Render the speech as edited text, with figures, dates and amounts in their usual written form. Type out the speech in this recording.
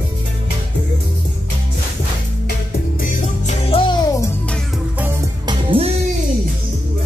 Oh! Knees.